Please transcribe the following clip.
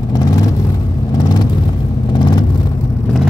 (no speech)